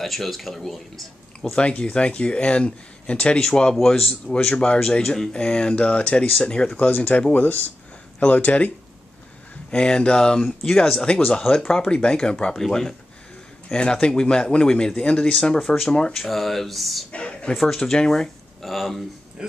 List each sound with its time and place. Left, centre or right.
0.0 s speech: centre
1.5 s speech: left
6.8 s speech: left
9.7 s speech: centre
17.1 s a sound: left
17.7 s speech: centre